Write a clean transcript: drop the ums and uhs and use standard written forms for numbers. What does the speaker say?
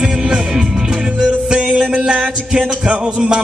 Pretty little thing, let me light your candle, 'cause mama.